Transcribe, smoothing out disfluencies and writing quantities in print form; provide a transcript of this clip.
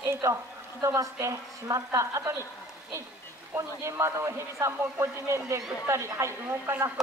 吹き飛ばしてしまった後に、ここに幻魔道蛇さんもこう地面でぐったり、はい、動かなく。